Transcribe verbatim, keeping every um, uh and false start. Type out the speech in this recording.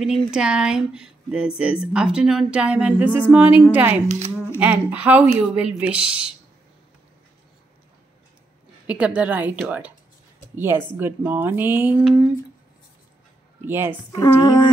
Evening time, this is afternoon time, and this is morning time. And how you will wish. Pick up the right word. Yes, good morning. Yes, good evening.